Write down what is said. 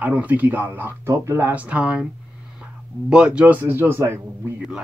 I don't think he got locked up the last time. But it's just like weird.